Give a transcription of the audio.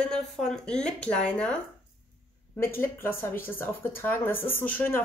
Sinne von Lip Liner. Mit Lipgloss habe ich das aufgetragen. Das ist ein schöner